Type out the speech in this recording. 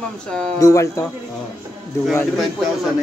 Ma'am, sa Dual to? Oh. Dual. 25,000.